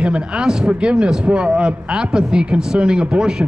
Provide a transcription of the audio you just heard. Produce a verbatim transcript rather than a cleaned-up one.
Him and ask forgiveness for our apathy concerning abortion.